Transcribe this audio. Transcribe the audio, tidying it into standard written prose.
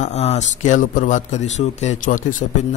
Scale ઉપર વાત કરીશું કે ચોથી સફેદના.